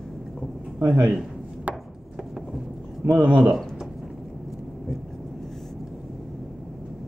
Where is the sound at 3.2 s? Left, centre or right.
Right.